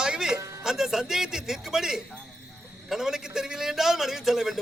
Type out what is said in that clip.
ஆகவே அந்த சந்தேகத்தை தீர்க்கும்படி கணவனுக்கு தெரியவில்லை என்றால் மனைவி சொல்ல வேண்டும்.